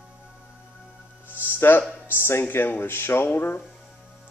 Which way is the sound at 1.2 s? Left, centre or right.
Left.